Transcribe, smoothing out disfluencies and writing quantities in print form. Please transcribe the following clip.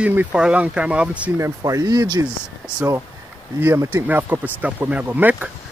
Me for a long time. I haven't seen them for ages. So yeah, I think I have a couple stop where I go make.